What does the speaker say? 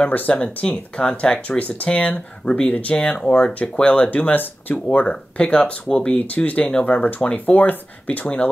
November 17th. Contact Teresa Tan, Rubita Jan, or Jaquela Dumas to order. Pickups will be Tuesday, November 24th between